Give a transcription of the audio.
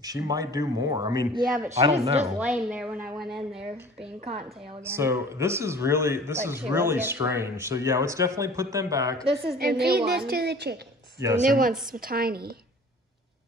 She might do more. I mean, yeah, but she was just laying there when I went in there, being cottontail again. So this is really strange. So yeah, let's definitely put them back. This is the new one. Feed this to the chickens. Yes, the new one's tiny.